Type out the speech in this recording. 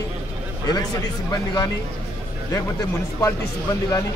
Electricity సిబ్బంది కానీ, లేకపోతే మున్సిపాలిటీ సిబ్బంది కానీ.